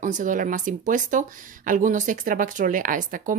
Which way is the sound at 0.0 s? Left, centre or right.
Right.